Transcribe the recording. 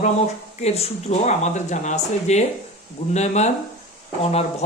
ভ্রামকের সূত্র আমাদের জানা আছে যে ঘূর্ণায়মান কণার ভর।